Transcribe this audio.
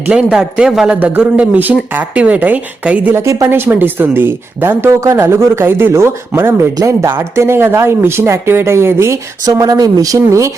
Line దాటితే వాళ్ళ దగ్గరుండే మిషన్ యాక్టివేట్ అయి ఖైదీలకి పనిష్మెంట్ ఇస్తుంది. దాంతో ఒక నలుగురు ఖైదీలు మనం రెడ్ లైన్ దాటితేనే కదా ఈ మిషన్ యాక్టివేట్ అయ్యేది, సో మనం ఈ మిషన్ ని